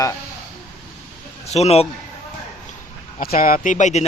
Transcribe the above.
Sunog at sa tibay din.